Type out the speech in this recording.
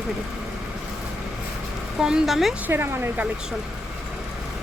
কম দামে সেরা মানের কালেকশন।